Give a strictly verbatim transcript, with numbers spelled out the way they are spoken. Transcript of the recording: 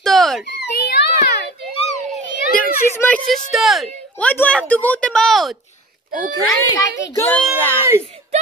They are. They're- She's my sister. Why do I have to vote them out? Okay, guys.